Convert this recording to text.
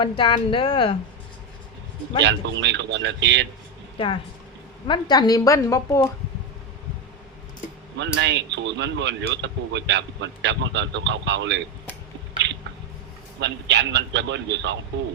วันจันทร์เด้อ จันทร์พรุ่งนี้ก็วันอาทิตย์ จ้ะ วันจันทร์นี่เบิ้ลบ่ปู่ มันในสูตรมันเบิ้ลอยู่ แต่ปู่บ่จับ มันจับมันก็ตัวเขาๆ เลย วันจันทร์มันจะเบิ้ลอยู่สองคู่